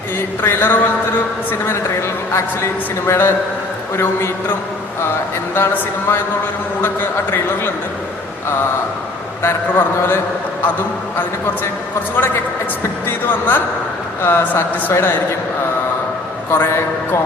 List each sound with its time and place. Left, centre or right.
0.2 s a man's voice: left
5.7 s a man's voice: left
9.4 s a man's voice: left
12.1 s a man's voice: left
16.6 s a man's voice: left